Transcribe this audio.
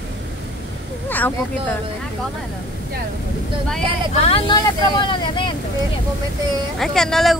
Ah, un poquito. Ah, cómalo. Ah, no le probó lo de adentro. Es que no le